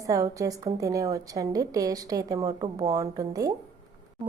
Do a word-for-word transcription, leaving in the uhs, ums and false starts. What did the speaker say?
Serve చేసుకుని తినేవచ్చండి. Taste అయితే మటు బాగుంటుంది.